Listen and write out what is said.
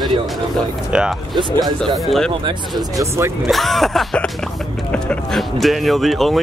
Video, and I'm like, Yeah. This guy's got flip home extras just like me. Daniel, the only